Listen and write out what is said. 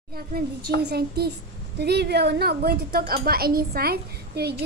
Akram the Genius Scientist. Today we are not going to talk about any science. We